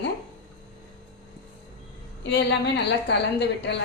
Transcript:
இது எல்லாமே நல்லா கலந்து விட்டுறலாம்.